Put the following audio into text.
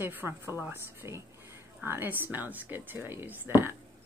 From Philosophy. It smells good too. I use that.